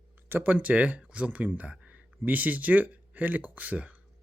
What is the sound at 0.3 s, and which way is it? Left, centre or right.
Speech, right.